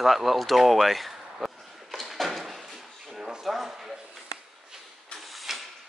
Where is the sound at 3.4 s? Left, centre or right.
Centre.